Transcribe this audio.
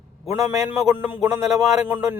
ഗുണമേന്മ കൊണ്ടും ഗുണനിലവാരം കൊണ്ടും.